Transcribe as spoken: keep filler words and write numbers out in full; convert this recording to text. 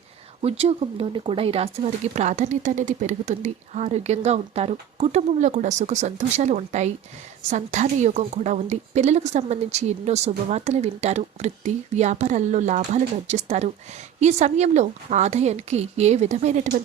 ఉద్యోగంలోని కూడా ఈ రాశి వారికి ప్రాధాన్యత అనేది పెరుగుతుంది. ఆరోగ్యంగా ఉంటారు. కుటుంబంలో కూడా సుఖ సంతోషాలు ఉంటాయి. సంతాన యోగం కూడా ఉంది. పిల్లలకు సంబంధించి ఎన్నో శుభవార్తలు వింటారు. వృత్తి వ్యాపారాల్లో లాభాలను ఆర్జిస్తారు. ఈ సమయంలో ఆదాయానికి ఏ విధమైనటువంటి